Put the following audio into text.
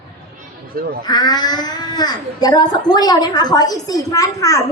เดี๋ยวรอสักครู่เดียวนะคะ ขออีก 4 ท่านค่ะ